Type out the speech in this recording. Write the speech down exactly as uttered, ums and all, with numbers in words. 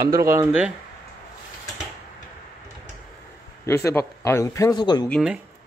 안 들어가는데? 열쇠 밖, 아, 여기 팽수가 여기 있네?